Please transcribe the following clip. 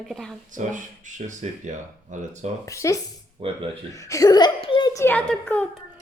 Coś przysypia, ale co? Łeb leci. Łeb leci, a to kot.